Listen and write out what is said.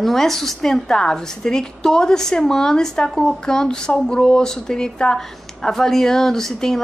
Não é sustentável. Você teria que toda semana estar colocando sal grosso, teria que estar avaliando se tem.